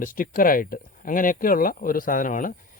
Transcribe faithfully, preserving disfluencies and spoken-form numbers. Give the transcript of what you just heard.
സ്റ്റിക്കറായിട്ട്, അങ്ങനെയൊക്കെയുള്ള ഒരു സാധനമാണ്.